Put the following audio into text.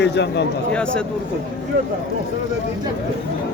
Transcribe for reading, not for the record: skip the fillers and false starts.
Heyecan kalmadı. Piyasa durgun.